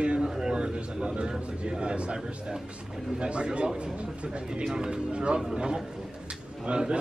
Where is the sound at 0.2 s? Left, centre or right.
Right.